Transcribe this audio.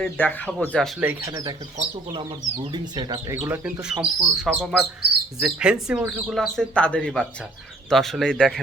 দেখাবো যে আসলে এখানে দেখেন কতগুলো আমার brooding set up, এগুলো কিন্তু সম্পূর্ণ সব আমার যে ফেন্সি মুরগিগুলো আছে তাদেরই বাচ্চা। তো আসলে এই দেখেন।